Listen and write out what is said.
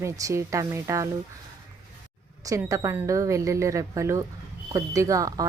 మిర్చి, టమాటాలు, చింతపండు, వెల్లుల్లి రెబ్బలు, కొద్దిగా.